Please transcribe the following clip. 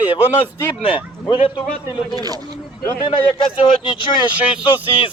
Воно здібне урятувати людину. Людина, яка сьогодні чує, що Ісус її